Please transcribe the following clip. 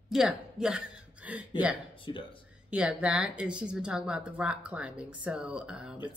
Yeah. She does. Yeah, that, and she's been talking about the rock climbing. So it's